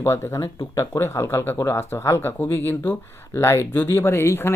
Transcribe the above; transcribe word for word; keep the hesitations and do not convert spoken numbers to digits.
এখানে টুকটাক করে হালকা হালকা করে আসতে হবে, হালকা, খুবই কিন্তু লাইট। যদি এবারে এইখানে।